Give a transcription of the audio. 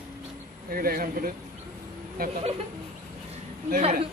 Ayo udah, kan kudu.